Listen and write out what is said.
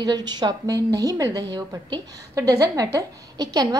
Shop में नहीं मिल रही है वो पट्टी, तो डजेंट मैटर, एक कैनवास।